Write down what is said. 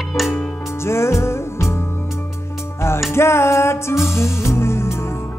Yeah, I got to be.